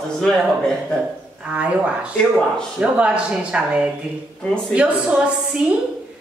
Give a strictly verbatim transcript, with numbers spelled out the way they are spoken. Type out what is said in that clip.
Não é, Roberta? Ah, eu acho. Eu acho. Eu gosto de gente alegre. Com certeza. E eu sou assim.